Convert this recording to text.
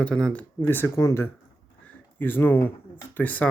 На 2 секунди і знову в той самий.